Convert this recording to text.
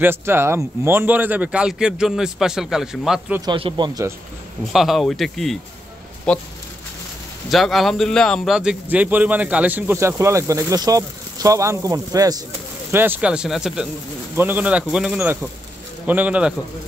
ড্রেসটা মন ভরে যাবে কালকের জন্য স্পেশাল কালেকশন, মাত্র 650। ওয়াও, এটা কি? যাক আলহামদুলিল্লাহ, আমরা যে পরিমাণে কালেকশন করছি আর খোলা লাগবে না, এগুলো সব uncommon fresh fresh collection. আচ্ছা, গনে গনে রাখো, গনে গনে রাখো, গনে গনে রাখো।